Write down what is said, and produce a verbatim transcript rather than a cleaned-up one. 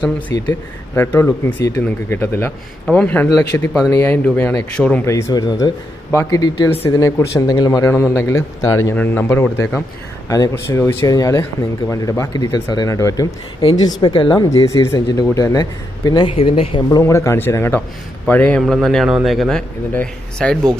Seat, retro looking seat നിങ്ങൾക്ക് കിട്ടത്തില്ല. അപ്പം രണ്ട് ലക്ഷത്തി പതിനയ്യായിരം രൂപയാണ് ex-showroom price വരുന്നത്. ബാക്കി ഡീറ്റെയിൽസ് ഇതിനെക്കുറിച്ച് എന്തെങ്കിലും അറിയണമെന്നുണ്ടെങ്കിൽ താഴെ ഞാൻ നമ്പർ കൊടുത്തേക്കാം. അതിനെക്കുറിച്ച് ചോദിച്ചു കഴിഞ്ഞാൽ നിങ്ങൾക്ക് വണ്ടിയുടെ ബാക്കി ഡീറ്റെയിൽസ് അറിയാനായിട്ട് പറ്റും. എൻജിൻ സ്പെക്ക് എല്ലാം ജെ സീരീസ് എഞ്ചിന്റെ കൂട്ട് തന്നെ. പിന്നെ ഇതിന്റെ എംബ്ലവും കൂടെ കാണിച്ചു തരാം കേട്ടോ. പഴയ എംബ്ലം തന്നെയാണ് വന്നേക്കുന്നത്. ഇതിന്റെ സൈഡ് ബോക്സ്.